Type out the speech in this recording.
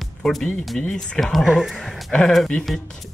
Fordi vi fikk